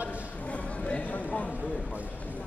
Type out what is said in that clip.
2時間で開始。